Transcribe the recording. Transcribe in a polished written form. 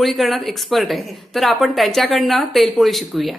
पोळी करण्यात एक्सपर्ट आहे, तर आपण त्यांच्याकडनं तेलपोळी शिकूया.